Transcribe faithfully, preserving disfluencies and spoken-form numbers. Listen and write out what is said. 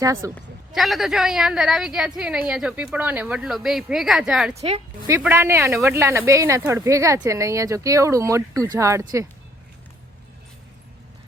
જાશું. ચાલો, તો જો અહીંયા અંદર આવી ગયા છીએ ને અહીંયા જો પીપળો અને વડલો બે ભેગા ઝાડ છે. પીપળાને અને વડલાના બેયના થડ ભેગા છે ને અહીંયા જો કેવડું મોટું ઝાડ છે.